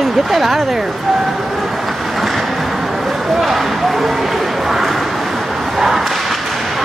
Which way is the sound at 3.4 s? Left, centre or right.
Centre.